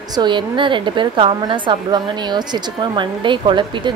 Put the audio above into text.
So என்ன ரெண்டு பேரும் காமனாக சாப்பிடுவாங்கன்னு யோசிச்சுட்டு இருக்கும்போது மண்டே குழப்பிட்டு.